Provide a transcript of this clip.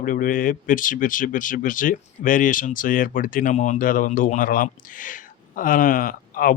அப்படியே பிரித்து பிரித்து பிரித்து பிரித்து வேரியேஷன்ஸை ஏற்படுத்தி நம்ம வந்து அதை வந்து உணரலாம். ஆனால்.